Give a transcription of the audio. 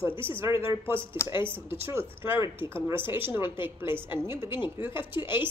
So this is very, very positive. Ace of the truth, clarity, conversation will take place, and new beginning. You have two aces.